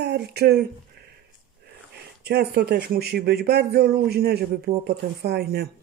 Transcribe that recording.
Starczy. Ciasto też musi być bardzo luźne, żeby było potem fajne.